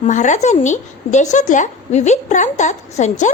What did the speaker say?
महाराजांनी देशातल्या विविध प्रांतात संचार.